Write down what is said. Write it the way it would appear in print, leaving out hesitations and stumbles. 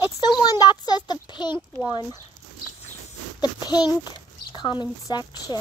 It's the one that says the pink one. The pink comment section.